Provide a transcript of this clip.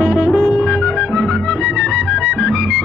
(no speech)